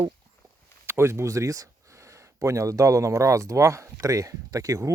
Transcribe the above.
Ось був зріз. Поняли, дало нам раз, два, три. Такі гру.